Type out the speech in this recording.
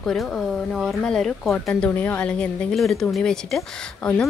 ഒരു നോർമൽ ഒരു കോട്ടൺ തുണിയോ അല്ലെങ്കിൽ എന്തെങ്കിലും ഒരു തുണി വെച്ചിട്ട് ഒന്ന്